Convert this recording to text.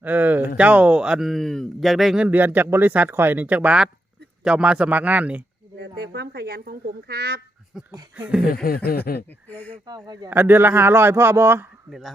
เออ เจ้าอันอยากได้เงินเดือนจากบริษัทข่อยนี่จักบาท เจ้ามาสมัครงานนี่ แล้วแต่ความขยันของผมครับ แล้วก็ความขยัน อ่ะ เดือนละ 500 พอบ่ เดือนละ